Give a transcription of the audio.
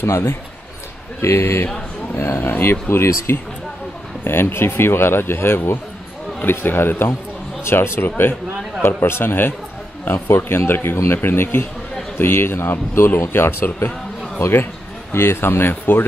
सुना दें कि ये पूरी इसकी एंट्री फ़ी वगैरह जो है वो करीब से दिखा देता हूँ। 400 रुपये पर पर्सन है फोर्ट के अंदर की घूमने फिरने की। तो ये जनाब दो लोगों के 800 रुपये हो गए। ये सामने फोर्ट।